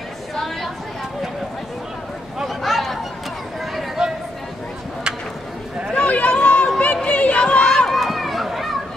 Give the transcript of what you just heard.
Go yellow! Big D yellow!